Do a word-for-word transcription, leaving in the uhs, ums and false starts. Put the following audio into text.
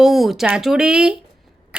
ચાંચુડી.